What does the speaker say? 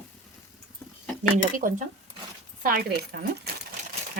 దీనిలోకి కొంచెం సాల్ట్ వేస్తాను.